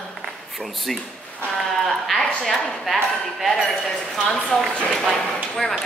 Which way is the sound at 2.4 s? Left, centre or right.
Centre.